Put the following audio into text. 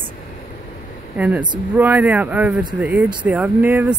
And it's right out over to the edge there. I've never